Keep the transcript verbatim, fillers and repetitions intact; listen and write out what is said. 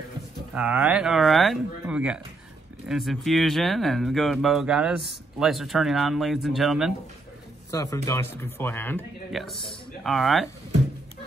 All right, all right. What we got? Instant Fusion and go Mo got us. Lights are turning on, ladies and gentlemen. Sorry for the dance beforehand. Yes. All right.